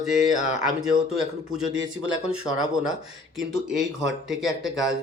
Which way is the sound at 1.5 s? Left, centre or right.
Right.